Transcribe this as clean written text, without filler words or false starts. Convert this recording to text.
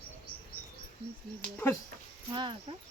फस. हा का?